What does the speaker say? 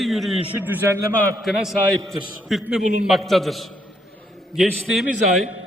Yürüyüşü düzenleme hakkına sahiptir hükmü bulunmaktadır. Geçtiğimiz ay.